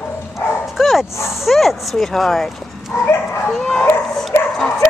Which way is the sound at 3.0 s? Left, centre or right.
Left.